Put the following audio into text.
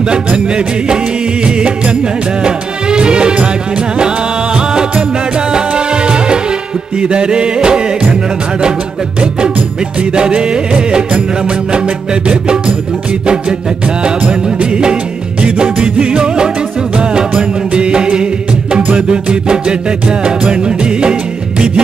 ಧನ್ಯವೀ ಕನ್ನಡ, ಗೋಕಾಕಿನ ಕನ್ನಡ. ಹುಟ್ಟಿದರೆ ಕನ್ನಡ ನಾಡ ಹುಟ್ಟಬೇಕು, ಮೆಟ್ಟಿದರೆ ಕನ್ನಡ ಮಣ್ಣ ಮೆಟ್ಟಬೇಕು. ಬದುಕಿದು ಜಟಕ ಬಂಡಿ, ಇದು ವಿಧಿಯೋಡಿಸುವ ಬಂಡಿ. ಬದುಕಿದು ಜಟಕ ಬಂಡಿ, ವಿಧಿ.